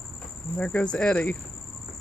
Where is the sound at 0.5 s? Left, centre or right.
Centre.